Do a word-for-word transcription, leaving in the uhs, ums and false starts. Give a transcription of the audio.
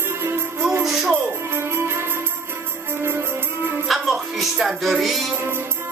دور شو. اما خویشتنداری.